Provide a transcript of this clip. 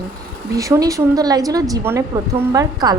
ভীষণই সুন্দর লাগছিল। জীবনে প্রথমবার কালো।